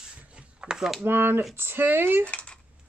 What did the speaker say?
We've got 1, 2.